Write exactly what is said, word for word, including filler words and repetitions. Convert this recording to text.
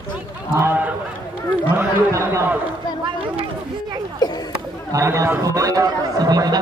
ᱟᱨ ᱱᱚᱰᱮ ᱠᱟᱞᱤᱫᱟᱥ ᱠᱟᱞᱤᱫᱟᱥ।